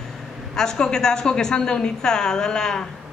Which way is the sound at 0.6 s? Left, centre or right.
Centre.